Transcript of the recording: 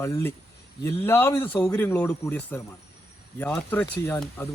പള്ളി, എല്ലാവിധ സൗകര്യങ്ങളോട് കൂടിയ സ്ഥലമാണ്. യാത്ര ചെയ്യാൻ.